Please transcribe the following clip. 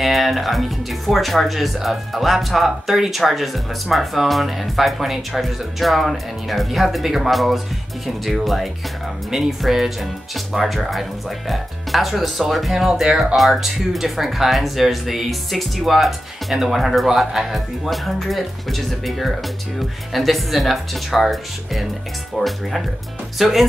And you can do 4 charges of a laptop, 30 charges of a smartphone, and 5.8 charges of a drone. And you know, if you have the bigger models, you can do like a mini fridge and just larger items like that. As for the solar panel, there are 2 different kinds. There's the 60 watt and the 100 watt. I have the 100, which is the bigger of the two, and this is enough to charge an Explorer 300. So in